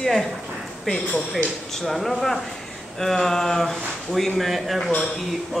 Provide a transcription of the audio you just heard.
5 po 5 članova. U ime evo i